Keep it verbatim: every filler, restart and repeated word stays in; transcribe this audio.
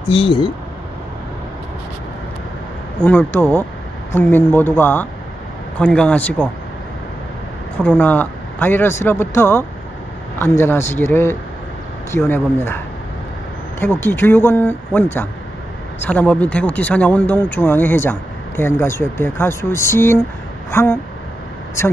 이일 오늘도 국민 모두가 건강하시고 코로나 바이러스로부터 안전하시기를 기원해 봅니다. 태극기 교육원 원장, 사단법인 태극기 선양운동 중앙회 회장, 대한가수협회 가수 시인 황.